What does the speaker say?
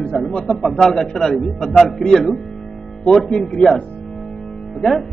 సార్లు. మొత్తం 14 అక్షరాలు ఇవి, 14 క్రియలు, 14 క్రియాస్. ఓకే.